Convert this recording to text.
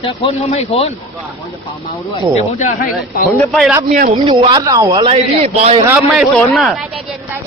จะค้นเขาไม่ค้น ผมจะเป่าเมาด้วย เดี๋ยวผมจะให้กระเป๋า ผมจะไปรับเมียผมอยู่วัดเอาอะไรพี่ปล่อยครับ ไม่สนน่ะ ใจเย็นใจ